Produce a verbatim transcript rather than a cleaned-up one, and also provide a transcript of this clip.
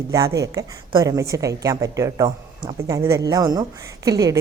ഇല്ലാതെയൊക്കെ തോരൻ വെച്ച് കഴിക്കാൻ പറ്റും കേട്ടോ. അപ്പം ഞാനിതെല്ലാം ഒന്ന് കിള്ളിയെടുക്കുക.